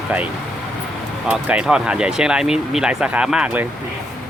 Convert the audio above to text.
ไก่ อ๋อไก่ทอดหาดใหญ่เชียงรายมีหลายสาขามากเลย